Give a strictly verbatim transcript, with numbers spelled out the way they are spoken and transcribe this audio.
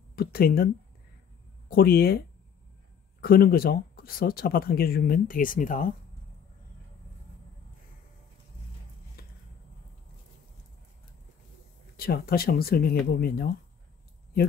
붙어있는 고리에 거는 거죠. 그래서 잡아당겨 주면 되겠습니다. 자, 다시 한번 설명해 보면요.